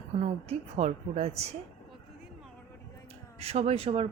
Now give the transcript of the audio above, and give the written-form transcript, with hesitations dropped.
এখনও অবধি ভরপুর আছে। সবাই সবার।